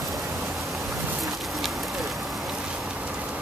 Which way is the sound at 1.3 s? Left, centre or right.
Centre.